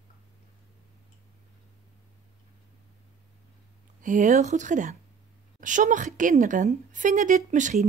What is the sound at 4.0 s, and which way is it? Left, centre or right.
A woman's voice, right.